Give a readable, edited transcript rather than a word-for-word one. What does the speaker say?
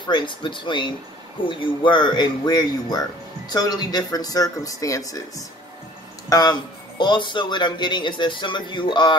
Difference between who you were and where you were. Totally different circumstances. Also, what I'm getting is that some of you are